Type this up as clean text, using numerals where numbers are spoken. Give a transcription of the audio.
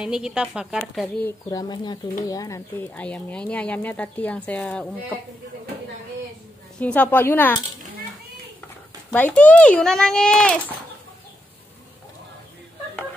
Ini kita bakar dari guramehnya dulu ya, nanti ayamnya. Ini ayamnya tadi yang saya ungkep. Sing sapa Yuna? Mbak Iti, Yuna nangis.